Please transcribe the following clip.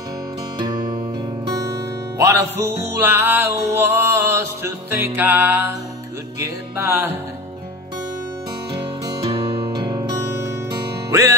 What a fool I was to think I could get by. With